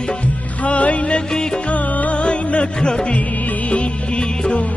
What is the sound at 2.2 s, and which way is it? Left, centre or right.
Music, left.